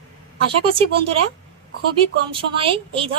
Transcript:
আশা করছি বন্ধুরা খুবই কম সময়ে এই ধরনের।